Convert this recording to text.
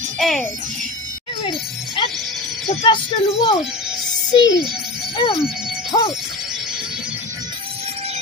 Edge. At the best in the world, CM Punk.